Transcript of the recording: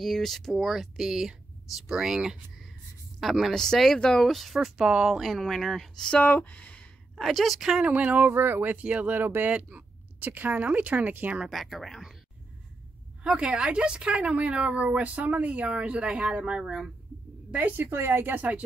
Use for the spring. I'm going to save those for fall and winter. So I just kind of went over it with you a little bit to kind of, let me turn the camera back around. Okay, I just kind of went over with some of the yarns that I had in my room. Basically, I guess I